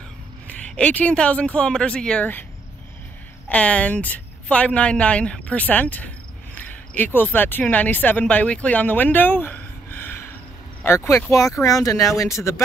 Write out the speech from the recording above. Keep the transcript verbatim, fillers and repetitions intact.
eighteen thousand kilometers a year and five nine nine percent equals that two ninety-seven biweekly on the window. Our quick walk around and now into the back.